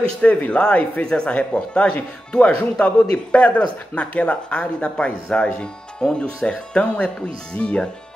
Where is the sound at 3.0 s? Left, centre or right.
Left.